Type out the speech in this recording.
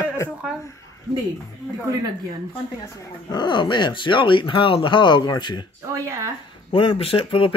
Asukal. Hindi. Hindi ko linagyan. Konting asukal. Oh, man. So y'all eating high on the hog, aren't you? Oh, yeah. 100% Filipino.